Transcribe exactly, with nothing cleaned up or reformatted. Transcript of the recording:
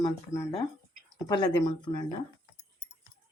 ಮಲ್ಪುನಾಂಡ, ಪಲ್ಲದೆ ಮಲ್ಪುನಾಂಡ.